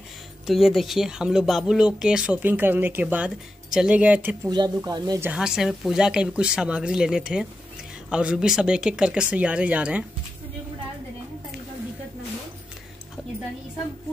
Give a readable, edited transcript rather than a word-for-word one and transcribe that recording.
तो ये देखिए, हम लोग बाबू लोग के शॉपिंग करने के बाद चले गए थे पूजा दुकान में, जहाँ से हमें पूजा के भी कुछ सामग्री लेने थे। और रूबी सब एक एक करके सैयारे जा रहे हैं। डाल दे रहे हैं ताकि कोई दिक्कत ना हो। ये दही सब।